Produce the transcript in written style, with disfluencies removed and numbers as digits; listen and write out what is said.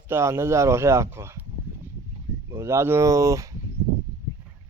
તો આ નજારો છે આખો, બહુ જાજુ.